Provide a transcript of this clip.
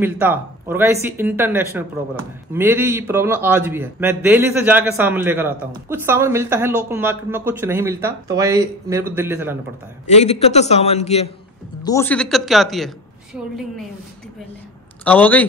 मिलता। और गाइस ये इंटरनेशनल प्रॉब्लम है, मेरी ये प्रॉब्लम आज भी है। मैं दिल्ली से जाके सामान लेकर आता हूँ, कुछ सामान मिलता है लोकल मार्केट में, कुछ नहीं मिलता, तो भाई मेरे को दिल्ली से लाना पड़ता है। एक दिक्कत तो सामान की है, दूसरी दिक्कत क्या आती है? शोल्डिंग नहीं होती थी पहले, अब हो गई।